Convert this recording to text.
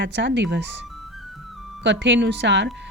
दिवस. कथेनुसार.